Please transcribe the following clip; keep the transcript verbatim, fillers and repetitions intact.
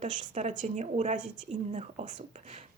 Też starać się nie urazić innych osób.